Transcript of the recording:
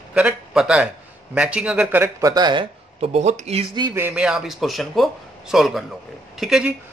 Correct पता है, matching अगर करेक्ट पता है तो बहुत इजी वे में आप इस क्वेश्चन को सॉल्व कर लोगे। ठीक है जी।